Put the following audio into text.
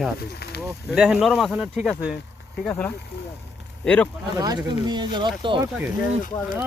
দেখেন নরম আছে না? ঠিক আছে, ঠিক আছে না? এরকম।